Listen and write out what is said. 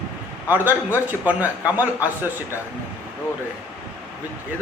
அடுத்த வாட்டி முயற்சி பண்ணுவேன். கமல் அசோசியேட் ஏதோ ஒரு.